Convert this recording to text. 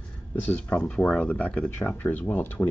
This is problem 4 out of the back of the chapter as well, 20